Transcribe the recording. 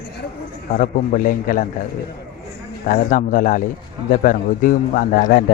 கருப்பும் வெள்ளையும் கலந்தது. அவர் தான் முதலாளி. இந்த பாருங்க, இதுவும் அந்த அவன்.